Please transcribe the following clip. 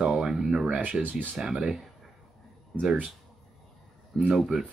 Installing Naresh's Yosemite. There's no boot.